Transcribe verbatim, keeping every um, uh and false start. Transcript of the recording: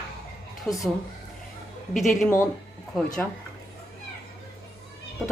Tuzum. Bir de limon koyacağım. Bu da